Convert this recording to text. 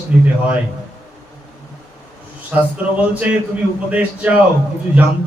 নিতে হয়। শাস্ত্র বলছে তুমি উপদেশ চাও, কিছু জানতে।